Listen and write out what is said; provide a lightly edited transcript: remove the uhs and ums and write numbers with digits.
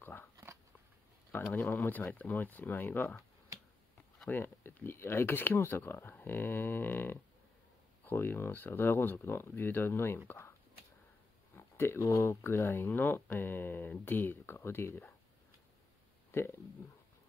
か。あ、なんかもう一枚が、これ、あ、景色モンスターか。こういうモンスター。ドラゴン族のビュードノイムか。で、ウォークラインの、ディールか、オディール。で、